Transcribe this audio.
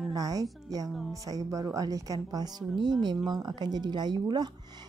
Light yang saya baru alihkan pasu ni memang akan jadi layu lah.